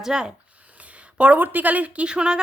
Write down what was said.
যায়। পরবর্তীকালে কি শোনা গেল?